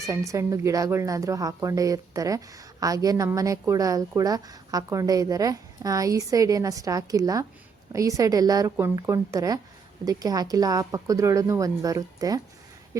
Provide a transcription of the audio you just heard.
ಸಣ್ಣ ಸಣ್ಣ ಗಿಡಗಳ್ನಾದರೂ ಹಾಕ್ಕೊಂಡೇ ಇರ್ತಾರೆ. ಹಾಗೆ ನಮ್ಮನೆ ಕೂಡ ಅಲ್ಲಿ ಕೂಡ ಹಾಕ್ಕೊಂಡೇ ಇದ್ದಾರೆ. ಈ ಸೈಡ್ ಏನು ಅಷ್ಟು ಹಾಕಿಲ್ಲ, ಈ ಸೈಡ್ ಎಲ್ಲರೂ ಕೊಂಡ್ಕೊಳ್ತಾರೆ, ಅದಕ್ಕೆ ಹಾಕಿಲ್ಲ. ಆ ಪಕ್ಕದ ರೋಡನ್ನು ಒಂದು ಬರುತ್ತೆ.